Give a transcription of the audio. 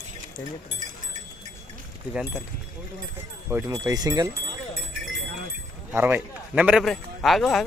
ఏం చెప్పారు? ఇది ఎంత? 1.30. సింగిల్ 60. నెంబర్ ఎప్పుడే? ఆగు ఆగు.